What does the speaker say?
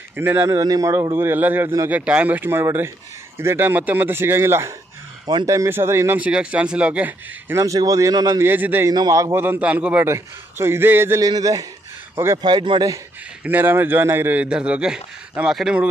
Indian army running ಮಾಡೋ ಹುಡುಗರು ಎಲ್ಲರೂ ಹೇಳ್ತೀನಿ, okay, time waste ಮಾಡಬೇಡ್ರಿ. ಇದೇ ಟೈಮ್ ಮತ್ತೆ ಮತ್ತೆ ಸಿಗಂಗಿಲ್ಲ. One time miss ಆದರೆ ಇನ್ನೊಮ್ಮೆ ಸಿಗೋಕ್ಕೆ ಚಾನ್ಸ್ ಇಲ್ಲ. ಓಕೆ, ಇನ್ನೊಮ್ಮೆ ಸಿಗ್ಬೋದು, ಏನೋ ನನ್ನ ಏಜ್ ಇದೆ, ಇನ್ನೊಮ್ಮೆ ಆಗ್ಬೋದು ಅಂತ ಅನ್ಕೋಬೇಡ್ರಿ. ಸೊ ಇದೇ ಏಜಲ್ಲಿ ಏನಿದೆ, ಓಕೆ, ಫೈಟ್ ಮಾಡಿ Indian army join ಆಗಿರಿ ವಿದ್ಯಾರ್ಥಿಗಳು. ಓಕೆ, ನಮ್ಮ ಅಕಾಡೆಮಿ ಹುಡುಗರು.